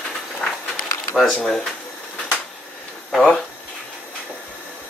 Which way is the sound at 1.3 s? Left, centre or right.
Centre.